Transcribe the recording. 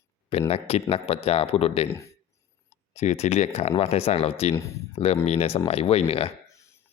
เป็นนักคิดนักปรัชญาผู้โดดเด่น ชื่อที่เรียกขานว่าไท่ซ่างเหล่าจิน เริ่มมีในสมัยเว่ยเหนือ